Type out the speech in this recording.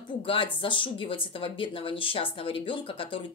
Пугать, зашугивать этого бедного несчастного ребенка, который